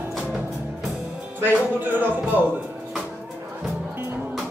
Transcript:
€200 geboden.